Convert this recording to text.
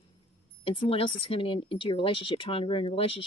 And someone else is coming in into your relationship trying to ruin your relationship.